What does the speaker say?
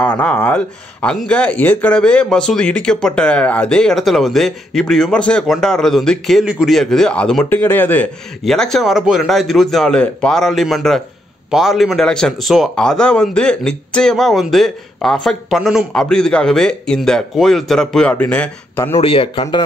ஆனால் அங்கே ஏற்கனவே மசூதி இடிக்கப்பட்ட அதே இடத்துல வந்து இப்படி விமர்சையை கொண்டாடுறது வந்து கேள்விக்குறியாக்குது. அது மட்டும் கிடையாது, எலெக்ஷன் வரப்போகுது 2024 parliament election. So அதை வந்து நிச்சயமாக வந்து அஃபெக்ட் பண்ணணும் அப்படிங்கிறதுக்காகவே இந்த கோயில் திறப்பு அப்படின்னு தன்னுடைய கண்டன.